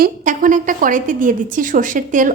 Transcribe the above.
এখন একটা কড়াইতে দিয়ে দিচ্ছি সর্ষের তেল।